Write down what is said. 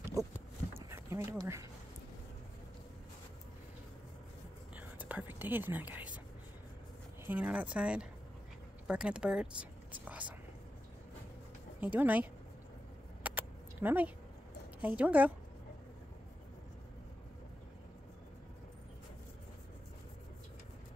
Oh, knocked me right over. Oh, it's a perfect day, isn't it, guys? Hanging out outside, barking at the birds. It's awesome. How you doing, Mai? Mama, how you doing, girl?